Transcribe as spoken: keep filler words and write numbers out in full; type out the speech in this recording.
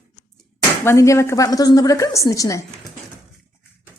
Vanilya ve kabartma tozunu da bırakır mısın içine?